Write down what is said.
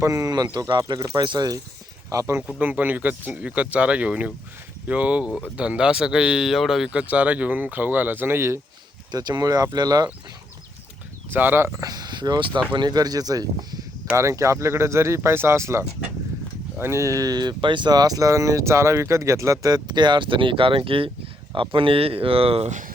आपण म्हणतो का आपल्याकडे पैसा आहे, आपण कुठून पण विकत विकत चारा घेऊन येऊ. यो धंदा असं काही एवढा विकत चारा घेऊन खाऊ घालायचा नाही आहे. त्याच्यामुळे आपल्याला चारा व्यवस्थापन हे गरजेचं आहे. कारण की आपल्याकडे जरी पैसा असला आणि पैसा असला आणि चारा विकत घेतला तर काही अर्थ नाही, कारण की आपण हे.